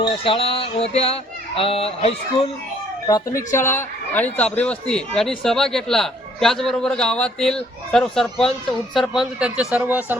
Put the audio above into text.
शाळा होत्या, हायस्कूल, प्राथमिक शाळा आणि चाबरे वस्ती यांनी सहभाग घेतला. त्याचबरोबर गावातील सर्व सरपंच, उपसरपंच, त्यांचे सर्व.